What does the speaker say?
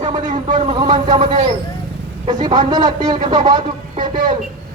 मध्ये हिंदू आणि मुसलमानच्या मध्ये कशी भांडणं लागतील, कसा वाद पेटेल.